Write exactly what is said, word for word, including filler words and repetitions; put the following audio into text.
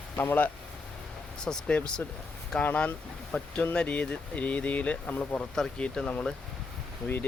നമ്മളെ സബ്സ്ക്രൈബേഴ്സ് കാണാൻ പറ്റുന്ന രീതി രീതിയിൽ നമ്മൾ പുറത്തിറക്കിയിട്ട് നമ്മൾ വീഡിയോ.